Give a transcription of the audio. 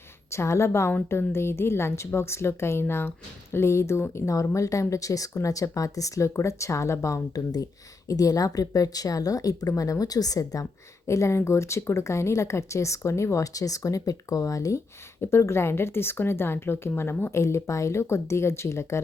చాలా బాగుంటుంది ఇది. లంచ్ బాక్స్లోకైనా లేదు నార్మల్ టైంలో చేసుకున్న చపాతీస్లో కూడా చాలా బాగుంటుంది. ఇది ఎలా ప్రిపేర్ చేయాలో ఇప్పుడు మనము చూసేద్దాం. ఇలా నేను గోరుచిక్కుడుకాయని ఇలా కట్ చేసుకొని వాష్ చేసుకొని పెట్టుకోవాలి. ఇప్పుడు గ్రైండర్ తీసుకునే దాంట్లోకి మనము ఎల్లిపాయలు, కొద్దిగా జీలకర్ర.